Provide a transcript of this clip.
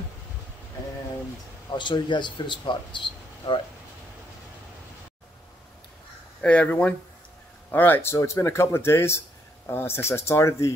And I'll show you guys the finished products. All right. Hey everyone. All right, so it's been a couple of days since I started the